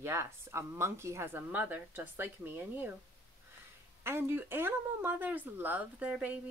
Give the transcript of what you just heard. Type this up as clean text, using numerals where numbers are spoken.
Yes, a monkey has a mother just like me and you. And do animal mothers love their babies?